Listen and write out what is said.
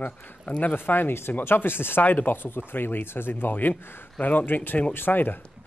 I never find these too much. Obviously, cider bottles are 3 litres in volume, but I don't drink too much cider.